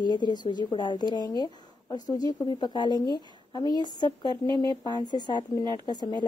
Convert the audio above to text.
धीरे धीरे सूजी को डालते रहेंगे और सूजी को भी पका लेंगे। हमें ये सब करने में 5 से 7 मिनट का समय।